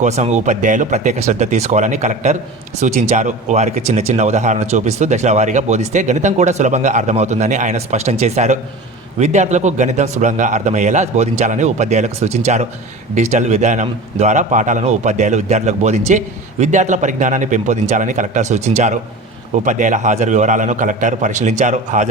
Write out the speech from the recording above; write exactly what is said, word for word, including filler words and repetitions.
కోసం ఉపాధ్యాయులు ప్రత్యేక శ్రద్ధ తీసుకోవాలని కలెక్టర్ సూచించారు. వారికి చిన్న చిన్న ఉదాహరణలు చూపిస్తూ దశల వారీగా బోధిస్తే గణితం కూడా సులభంగా అర్థమవుతుందని ఆయన స్పష్టం చేశారు. విద్యార్థులకు గణితం సులభంగా అర్థమయ్యేలా బోధించాలని ఉపాధ్యాయులకు సూచించారు. డిజిటల్ విధానం ద్వారా పాఠాలను ఉపాధ్యాయులు విద్యార్థులకు బోధించి విద్యార్థుల పరిజ్ఞానాన్ని పెంపొందించాలని కలెక్టర్ సూచించారు. ఉపాధ్యాయుల హాజరు వివరాలను కలెక్టర్ పరిశీలించారు. హాజరు.